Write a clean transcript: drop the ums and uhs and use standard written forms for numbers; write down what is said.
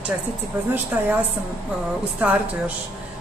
Čestitci, pa znaš šta, ja sam u startu još